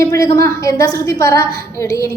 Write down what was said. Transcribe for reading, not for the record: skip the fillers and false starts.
എപ്പോഴേക്കുമാ എന്താ ശ്രുതി പറ. എടി.